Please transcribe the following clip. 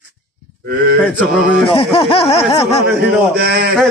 Penso proprio di no. Penso proprio di no.